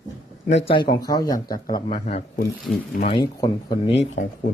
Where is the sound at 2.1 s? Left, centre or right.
Left.